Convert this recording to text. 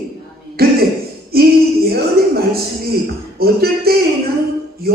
근데 이 예언의 말씀이 어떨 때에는